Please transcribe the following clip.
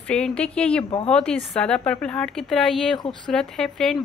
Friend देखिए ये बहुत ही ज़्यादा पर्पल हार्ट की तरह ये खूबसूरत है फ्रेंड।